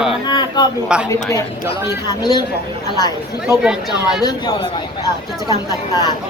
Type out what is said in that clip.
ห้าก็มี commitment มีทั้งเรื่องของอะไรที่ครบวงจรเรื่องของกิจกรรมต่างๆ